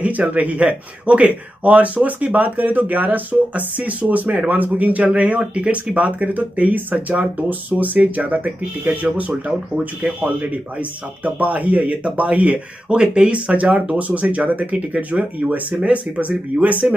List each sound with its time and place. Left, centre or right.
0.0 s speech: right
11.2 s speech: right